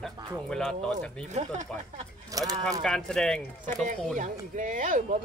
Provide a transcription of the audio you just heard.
ช่วงเวลาต่อจากนี้เป็นต้นไป เราจะทำการแสดงผสมปูน แสดงอีหยังอีกแล้วบ่